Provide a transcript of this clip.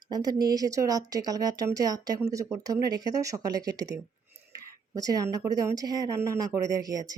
তো নিয়ে এসেছো রাত্রে, কালকে রাত্রে। আমি বলছি রাত্রে এখন কিছু করতে হবে না, রেখে দাও, সকালে কেটে দিও। বলছে রান্না করে দিও। আমি বলছি হ্যাঁ, রান্না না করে দেওয়ার কী আছে।